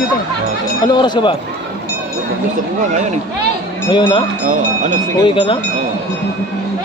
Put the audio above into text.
Ano oras ka ba? Gusto ko nga ngayon eh. Ngayon na? Oo. Ano, sige. Uwi ka na? Oo.